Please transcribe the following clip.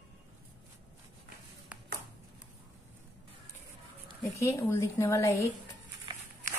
देखिए उल दिखने वाला एक।